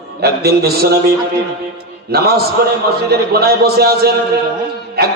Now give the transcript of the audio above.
একদিন বিশ্বনবী নামাজ পড়ে মসজিদের কোনায় বসে আছেন।